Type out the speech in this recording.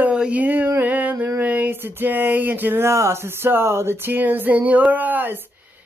So you ran the race today and you lost. I saw the tears in your eyes.